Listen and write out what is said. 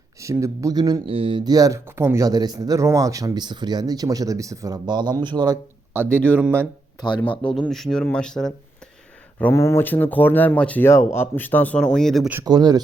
Şimdi bugünün diğer kupa mücadelesinde de Roma akşam 1-0 yendi. İki maça da 1-0'a bağlanmış olarak addediyorum ben. Talimatlı olduğunu düşünüyorum maçların. Roma maçını korner maçı ya, 60'tan sonra 17.5 korner.